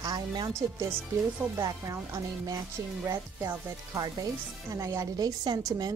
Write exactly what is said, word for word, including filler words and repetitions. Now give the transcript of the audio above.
I mounted this beautiful background on a matching red velvet card base, and I added a sentiment.